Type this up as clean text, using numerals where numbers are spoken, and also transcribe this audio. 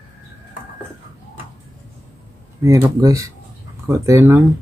Mahirap guys. Kuha tayo ng